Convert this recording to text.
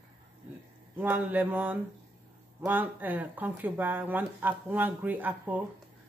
One lemon, one cucumber, one apple, one green apple.